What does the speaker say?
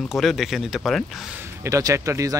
করেও দেখে নিতে পারেন। এটা হচ্ছে একটা ডিজাইন।